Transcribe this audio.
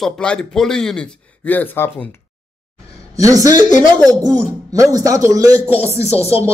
Supply the polling unit where it happened. You see, e no go good make we start to lay curses on somebody.